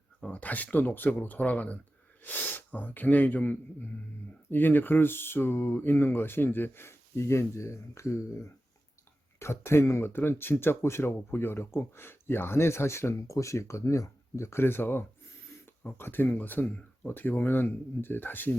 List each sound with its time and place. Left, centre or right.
0.3 s speech: left